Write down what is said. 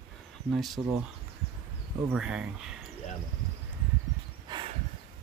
Nice little overhang. Yeah, man.